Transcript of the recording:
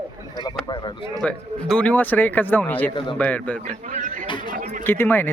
त्याला पण पायरा आहे दुसरा. बर, दोन्ही वासरं एकाच धावणीचे आहेत? बर बर बर किती महिने?